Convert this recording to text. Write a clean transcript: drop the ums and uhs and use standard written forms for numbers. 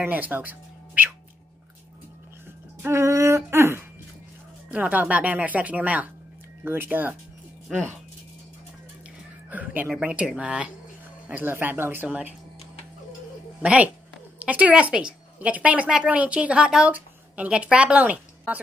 Than this, folks. You want to talk about damn near sex in your mouth. Good stuff. Damn near bring a tear to my eye. I just love fried bologna so much. But hey, that's two recipes. You got your famous macaroni and cheese with hot dogs, and you got your fried bologna. Also.